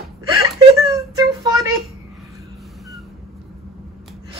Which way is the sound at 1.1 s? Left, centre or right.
Centre.